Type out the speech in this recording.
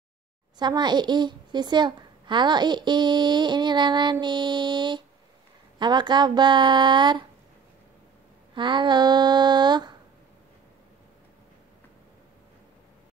Sama Ii, Sisil. Halo Ii, ini Rara nih. Apa kabar? Halo.